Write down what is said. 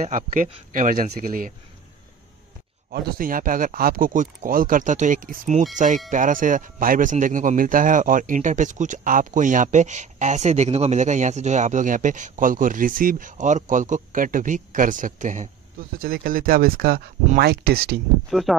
आपके इमरजेंसी के लिए। और दोस्तों यहाँ पे अगर आपको कोई कॉल करता है तो एक स्मूथ सा एक प्यारा सा वाइब्रेशन देखने को मिलता है और इंटरफेस कुछ आपको यहाँ पे ऐसे देखने को मिलेगा। यहाँ से जो है आप लोग यहाँ पे कॉल को रिसीव और कॉल को कट भी कर सकते हैं। दोस्तों चलिए कर लेते हैं अब इसका माइक टेस्टिंग। दोस्तों।